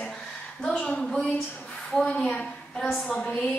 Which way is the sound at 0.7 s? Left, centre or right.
Left.